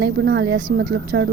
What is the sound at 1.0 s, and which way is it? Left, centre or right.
Speech, right.